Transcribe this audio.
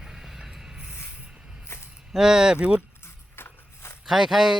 เอ้พี่วุฒิ ใคร